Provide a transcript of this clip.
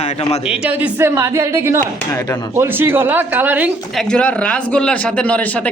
হ্যাঁ, এটা মাদি। এইটা দিচ্ছে মাদি, আর এটা কি নর? হ্যাঁ, এটা নর। কলসি গলা কালারিং এক জোড়া রাসগোল্লার সাথে নরের সাথে।